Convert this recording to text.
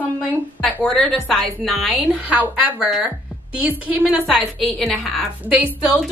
Something. I ordered a size 9. However, these came in a size 8.5. They still do.